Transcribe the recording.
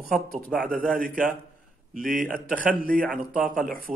تخطط بعد ذلك للتخلي عن الطاقة الأحفورية.